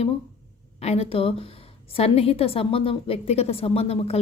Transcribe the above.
ఆయనతో సన్నిహిత సంబంధం, వ్యక్తిగత సంబంధం.